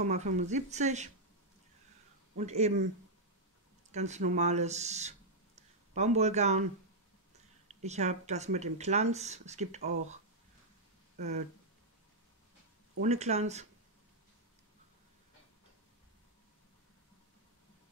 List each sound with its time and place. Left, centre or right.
0.0 s speech: centre
2.3 s speech: centre
3.9 s speech: centre
7.6 s speech: centre
11.1 s speech: centre
13.0 s speech: centre